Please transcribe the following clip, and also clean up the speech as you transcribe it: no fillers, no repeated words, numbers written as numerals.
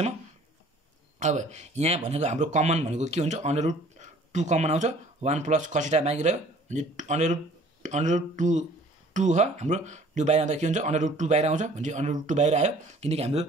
अब यहाँ भनेको हाम्रो कमन भनेको के हुन्छ? Under root 2 common आउँछ, 1 plus cos theta बाँकी रह्यो भने under root 2 2 हो हाम्रो। यो बाहिर आउँदा के हुन्छ? Under root 2 बाहिर आउँछ भने under root 2 बाहिर आयो, किनकि हाम्रो।